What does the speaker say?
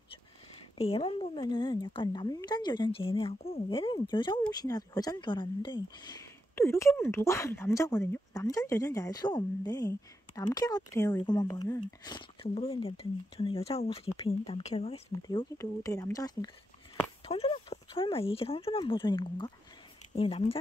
근데 얘만 보면은 약간 남잔지 여잔지 애매하고 얘는 여자 옷이라서 여잔 줄 알았는데 또 이렇게 보면 누가 봐도 남자거든요? 남잔지 여잔지 알 수가 없는데 남캐 같아요, 이것만 보면. 저 모르겠는데 아무튼 저는 여자 옷을 입힌 남캐로 하겠습니다. 여기도 되게 남자같이 생겼어요. 성준함, 설마 이게 성준함 버전인 건가? 이 남자.